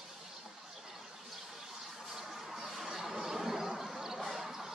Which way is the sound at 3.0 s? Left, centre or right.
Centre.